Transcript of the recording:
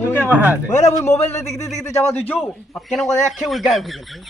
ওই রে, মুই মোবাইলটা দেখতে দেখতে যাবা ধইছু, আর কেন করে একে ওই গায়েব হয়ে গেল।